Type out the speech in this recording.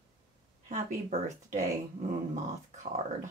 Happy birthday, Moonmoth card.